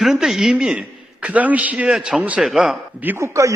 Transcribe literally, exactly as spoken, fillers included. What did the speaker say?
그런데 이미 그 당시에 정세가 미국과